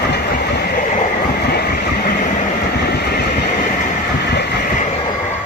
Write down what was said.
(no speech)